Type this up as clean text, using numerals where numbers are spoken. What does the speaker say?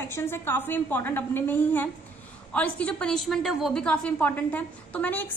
Section है काफी important अपने में ही है और इसकी जो पनिशमेंट है वो भी काफी इंपॉर्टेंट है। तो मैंने एक